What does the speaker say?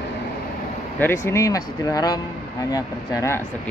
Dari sini Masjidil Haram hanya berjarak